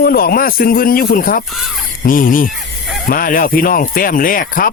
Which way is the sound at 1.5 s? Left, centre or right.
Centre.